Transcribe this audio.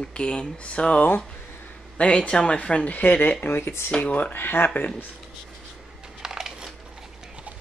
Game. So let me tell my friend to hit it and we could see what happens.